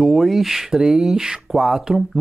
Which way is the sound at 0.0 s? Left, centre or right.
Centre.